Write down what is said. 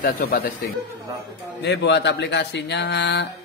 Kita coba testing. Ini buat aplikasinya.